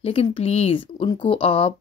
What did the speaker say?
लेकिन प्लीज़ उनको आप।